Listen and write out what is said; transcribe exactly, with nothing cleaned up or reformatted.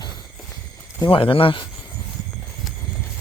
ไม่ไหวแล้วนะ